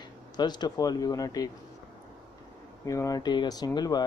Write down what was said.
First of all, we're gonna take a single wire.